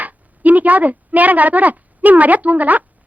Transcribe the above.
இன்னைக்காவது நேரங்காலத்தோட நிம்மதியா தூங்கலாம்.